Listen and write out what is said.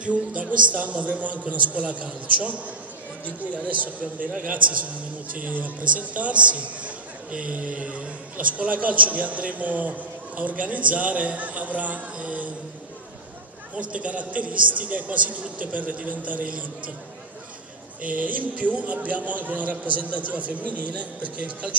Più da quest'anno avremo anche una scuola calcio, di cui adesso abbiamo dei ragazzi che sono venuti a presentarsi. E la scuola calcio che andremo a organizzare avrà molte caratteristiche, quasi tutte per diventare elite. E in più abbiamo anche una rappresentativa femminile, perché il calcio